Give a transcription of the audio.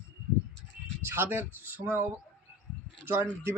ছাদের সময় জয়েন্ট দিবেন।